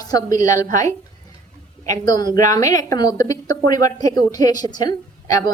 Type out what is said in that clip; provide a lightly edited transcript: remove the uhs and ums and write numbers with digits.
বিল্লাল ভাই একদম গ্রামের একটা মধ্যবিত্ত পরিবার থেকে উঠে এসেছেন এবং।